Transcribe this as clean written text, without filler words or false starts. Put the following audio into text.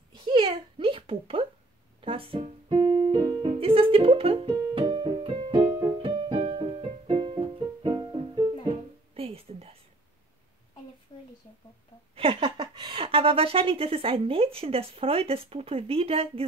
Hier, nicht Puppe. Das. Ist das die Puppe? Nein. Wer ist denn das? Eine fröhliche Puppe. Aber wahrscheinlich, das ist ein Mädchen, das freut, dass Puppe wieder